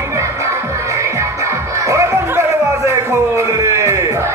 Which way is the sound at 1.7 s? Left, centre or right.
Right.